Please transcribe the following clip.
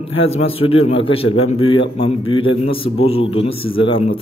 Her zaman söylüyorum arkadaşlar, ben büyü yapmam, büyülerin nasıl bozulduğunu sizlere anlatırım.